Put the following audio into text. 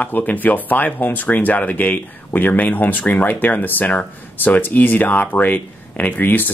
Look and feel, 5 home screens out of the gate with your main home screen right there in the center, so it's easy to operate. And if you're used to